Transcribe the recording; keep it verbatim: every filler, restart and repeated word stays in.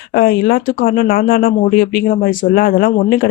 எல்லாத்துக்கும் காரணம் நான் தானா மௌலி அப்படிங்கிற மாதிரி சொல்ல, அதெல்லாம் ஒன்றும் கிடையாது.